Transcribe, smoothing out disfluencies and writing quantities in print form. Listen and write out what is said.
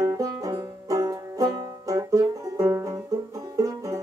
(no speech)